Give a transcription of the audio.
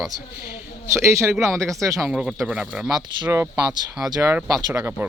আছে। সো এই শাড়িগুলো আমাদের কাছ থেকে সংগ্রহ করতে পারেন আপনারা, মাত্র 5500 টাকা পড়বে।